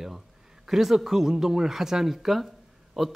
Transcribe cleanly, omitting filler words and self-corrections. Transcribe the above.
그래서 그 운동을 하자니까.